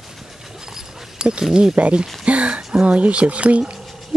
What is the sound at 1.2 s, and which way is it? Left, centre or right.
Speech, right.